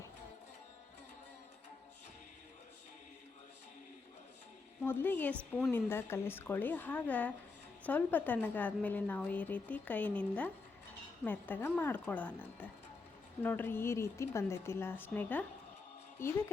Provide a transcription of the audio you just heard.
ಮೊದಲಿಗೆ ಸ್ಪೂನಿಂದ ಕಲಿಸ್ಕೊಳ್ಳಿ. ಆಗ ಸ್ವಲ್ಪ ತಣ್ಣಗಾದ್ಮೇಲೆ ನಾವು ಈ ರೀತಿ ಕೈನಿಂದ ಮೆತ್ತಗೆ ಮಾಡ್ಕೊಳ್ಳೋಣಂತೆ. ನೋಡ್ರಿ, ಈ ರೀತಿ ಬಂದೈತಿ ಲಾಸ್ಟ್ನಾಗ. ಇದಕ್ಕೆ.